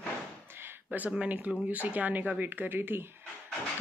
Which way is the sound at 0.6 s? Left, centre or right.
Right.